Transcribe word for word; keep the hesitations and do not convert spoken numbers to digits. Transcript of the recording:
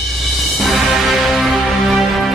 (no speech)